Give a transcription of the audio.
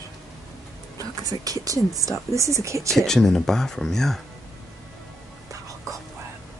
Look, there's a kitchen stuff. This is a kitchen. Kitchen and a bathroom, yeah. That old cobweb.